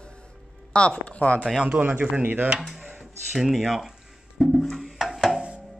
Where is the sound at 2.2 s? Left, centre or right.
Right.